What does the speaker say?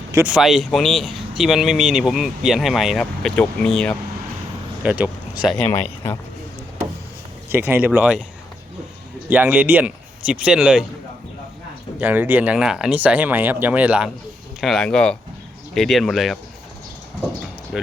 ชุดไฟพวกนี้ที่มันไม่มีนี่ผมเปลี่ยนให้ใหม่นะครับ กระจกมีครับ กระจกใส่ให้ใหม่นะครับ เช็คให้เรียบร้อย ยางเรเดียน10เส้นเลย ยางเรเดียนยางหน้า อันนี้ใส่ให้ใหม่ครับ ยังไม่ได้ล้าง ข้างหลังก็เรเดียนหมดเลยครับ